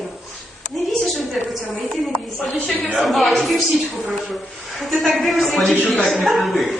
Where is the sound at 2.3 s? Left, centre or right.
Left.